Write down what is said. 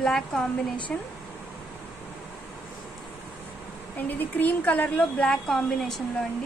Black combination. And ఇది cream కలర్లో black కాంబినేషన్లో అండి.